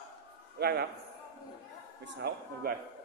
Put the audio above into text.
Gai vào. 16, 17.